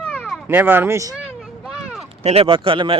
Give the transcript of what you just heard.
Ne varmış? Hele bakalım.